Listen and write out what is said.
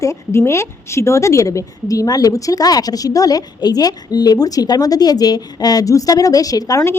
ডিমে সিদ্ধ হতে দিয়ে দেবে। ডিম আর লেবুর ছিলকা একসাথে সিদ্ধ হলে এই যে লেবুর ছিলকার মধ্যে দিয়ে যে জুসটা বেরোবে, সে কারণে।